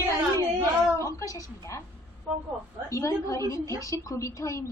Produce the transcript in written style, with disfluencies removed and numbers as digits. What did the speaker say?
아니네. 벙커샷입니다. 벙커. 이번 거리는 119m입니다.